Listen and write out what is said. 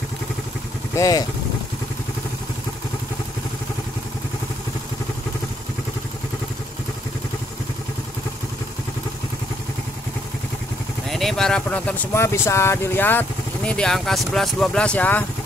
Oke. Nah, ini para penonton semua bisa dilihat, ini di angka 11-12 ya.